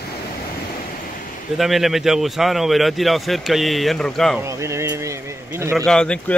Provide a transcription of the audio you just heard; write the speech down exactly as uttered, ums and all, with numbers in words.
Yo también le metí a gusano, pero he tirado cerca y he enrocado. No, no, viene, viene, viene, viene. Enrocado, ten cuidado.